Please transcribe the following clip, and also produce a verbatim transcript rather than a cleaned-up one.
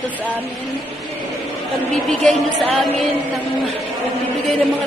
Sa amin. Pagbibigay niyo sa amin ng pagbibigay ng mga